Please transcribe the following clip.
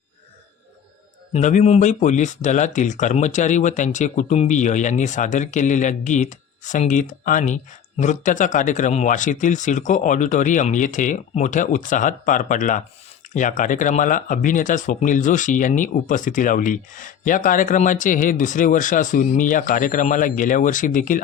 Navi Mumbai police दलातील कर्मचारी व त्यांचे कुटुंबीय यांनी सादर केलेल्या गीत, संगीत आणि नृत्याचा कार्यक्रम वाशीतील सिडको ऑडिटोरियम येथे मोठ्या उत्साहात पार पडला. या कार्यक्रमाला अभिनेता स्वप्नील जोशी यांनी उपस्थिती लावली. या कार्यक्रमाचे हे दुसरे वर्ष असून मी या कार्यक्रमाला गेल्या वर्षी देखील.